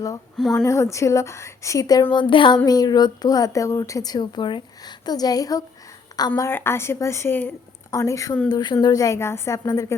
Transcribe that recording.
মনে হচ্ছিল শীতের মধ্যে আমি রোদ পোহাতে উঠেছি উপরে। তো যাই হোক, আমার আশেপাশে অনেক সুন্দর সুন্দর জায়গা আছে, আপনাদেরকে।